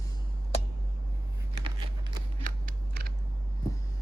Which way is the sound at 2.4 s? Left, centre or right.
Right.